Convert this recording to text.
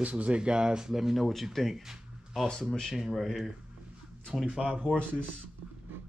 This was it, guys. Let me know what you think. Awesome machine right here. 25 horses.